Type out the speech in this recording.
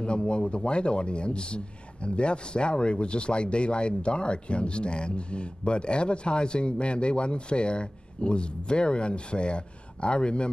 Number one with the white audience, and their salary was just like daylight and dark, you understand? But advertising, man, they wasn't fair. It was very unfair. I remember.